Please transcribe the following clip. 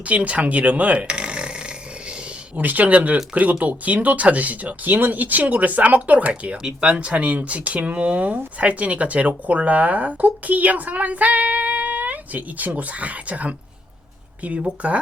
찜 참기름을 우리 시청자분들, 그리고 또 김도 찾으시죠? 김은 이 친구를 싸먹도록 할게요. 밑반찬인 치킨무, 살찌니까 제로콜라, 쿠키 영상 완성! 이제 이 친구 살짝 한번 비비볼까?